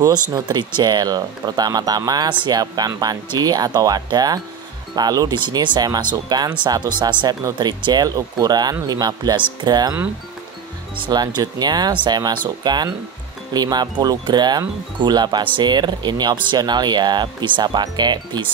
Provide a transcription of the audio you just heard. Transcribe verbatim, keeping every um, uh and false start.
Rebus Nutrijel. Pertama-tama siapkan panci atau wadah. Lalu di sini saya masukkan satu saset Nutrijel ukuran lima belas gram. Selanjutnya saya masukkan lima puluh gram gula pasir. Ini opsional ya, bisa pakai, bisa.